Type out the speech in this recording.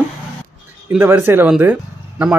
இந்த வரிசையில் வந்து நம்ம.